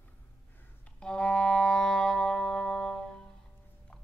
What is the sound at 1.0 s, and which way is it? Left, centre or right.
Music, centre.